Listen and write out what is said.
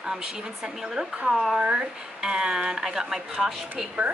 She even sent me a little card, and I got my posh paper.